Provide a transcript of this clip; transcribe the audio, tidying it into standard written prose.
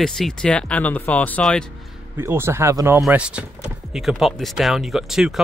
This seat here and on the far side, we also have an armrest. You can pop this down. You've got two cup